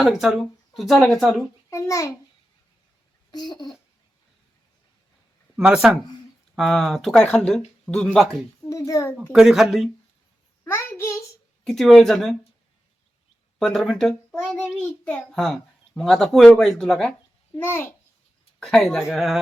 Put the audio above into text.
झालं का चालू? तू झालं का चालू? नाही. मला सांग, तू काय खाल्लं? दूध भाकरी. दूध. कधी खाल्ली? मंगेश. किती वेळ झालं? 15 मिनिटं. 15 मिनिटं. हा, मग आता पोहे पाहिजे तुला का? नाही. खायला का?